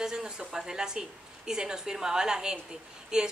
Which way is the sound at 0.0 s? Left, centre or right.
Centre.